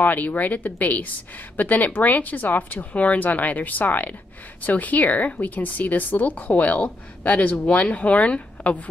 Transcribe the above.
Body right at the base, but then it branches off to horns on either side. So here we can see this little coil that is one horn of